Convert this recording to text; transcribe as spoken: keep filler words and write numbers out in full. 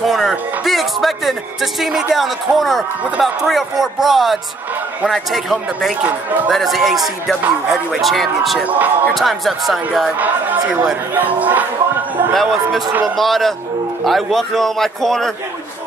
Corner. Be expecting to see me down the corner with about three or four broads when I take home the bacon. That is the A C W Heavyweight Championship. Your time's up, sign guy. See you later. That was Mister LaMotta. I welcome him on my corner.